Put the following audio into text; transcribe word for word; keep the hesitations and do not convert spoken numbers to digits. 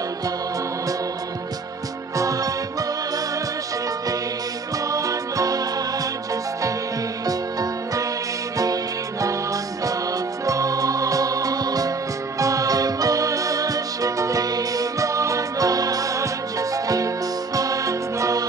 Alone. I worship thee, your majesty, reigning on the throne. I worship thee, your majesty, and